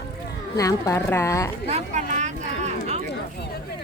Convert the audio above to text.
น้ำปลาร้า น้ำปลาร้าจ้า